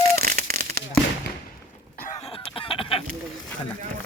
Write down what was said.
കണ്ട.